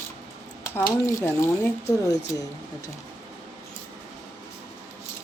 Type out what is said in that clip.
খাওনি কেন? অনেক তো রয়েছে এটা।